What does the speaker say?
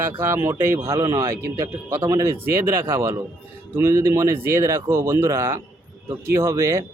রাখা মোটেই ভালো নয়, কিন্তু একটা কথা মনে রাখবে, জেদ রাখা ভালো। তুমি যদি মনে জেদ রাখো বন্ধুরা, তো কী হবে?